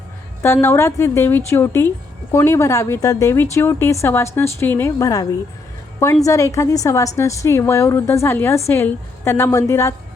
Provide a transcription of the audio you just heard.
तर नवरात्रीत देवीची ओटी कोणी भरावी? तर देवीची ओटी सवाष्ण स्त्रीने भरावी. पण जर एखादी सवाष्ण स्त्री वयोवृद्ध झाली असेल, त्यांना मंदिरात.